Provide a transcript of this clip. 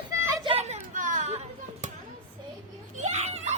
Canım var. Yeah!